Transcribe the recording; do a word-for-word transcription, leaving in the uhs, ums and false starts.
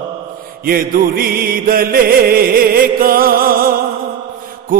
ఎదురీదలేక.